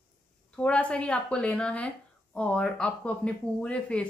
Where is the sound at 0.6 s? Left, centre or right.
Centre.